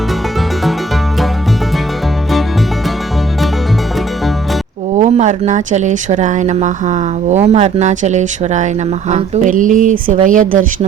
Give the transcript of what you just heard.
ఓం అరుణాచలేశ్వరాయ నమః, ఓం అరుణాచలేశ్వరాయ నమః అంటూ వెళ్ళి శివయ్య దర్శనం.